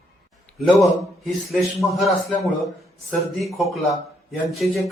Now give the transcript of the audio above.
लवंग ही श्लेष्महर असल्यामुळं सर्दी, खोकला यांचे जे